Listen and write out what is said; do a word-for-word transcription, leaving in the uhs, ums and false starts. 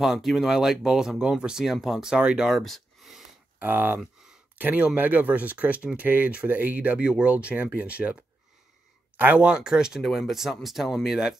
Punk, even though I like both. I'm going for C M Punk. Sorry, Darbs. Um, Kenny Omega versus Christian Cage for the A E W World Championship. I want Christian to win, but something's telling me that